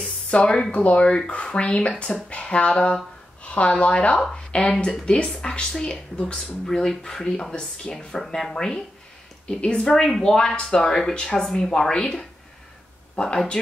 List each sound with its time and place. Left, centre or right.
0.0 s a sound: left
0.7 s a woman's voice: left; by 8.5 s centre
8.5 s speech: centre
10.0 s speech: centre
10.5 s speech: left
10.8 s speech: centre
13.2 s speech: left